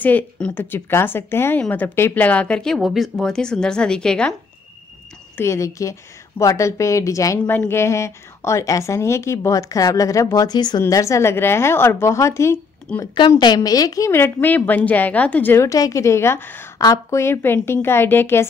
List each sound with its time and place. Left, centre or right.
0.0 s speech: centre
2.2 s speech: centre
2.8 s speech: centre
3.2 s speech: centre
5.4 s a woman's voice: left
7.4 s a woman's voice: left
10.9 s a woman's voice: left
12.9 s speech: centre
13.6 s a woman's voice: left
14.1 s speech: left
15.5 s a woman's voice: left
16.7 s a woman's voice: left